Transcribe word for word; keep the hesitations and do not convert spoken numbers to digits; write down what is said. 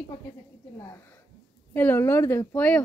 Para que se quite la... El olor del pollo.